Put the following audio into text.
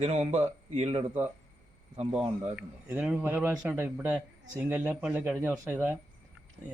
ഇതിനു മുമ്പ് ഈൽഡെടുത്ത സംഭവം ഉണ്ടായിട്ടുണ്ടോ? ഇതിനു പല പ്രാവശ്യമുണ്ട്. ഇവിടെ ചീങ്കല്ലേപ്പള്ളി കഴിഞ്ഞ വർഷം ഇതാ.